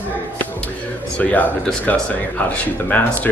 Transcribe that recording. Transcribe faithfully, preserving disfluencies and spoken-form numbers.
So yeah, they're discussing how to shoot the master.